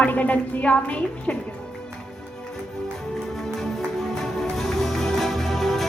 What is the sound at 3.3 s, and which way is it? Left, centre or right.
Music, centre.